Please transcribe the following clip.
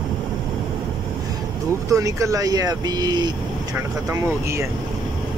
धूप तो निकल आई है, अभी ठंड ख़त्म हो गई है।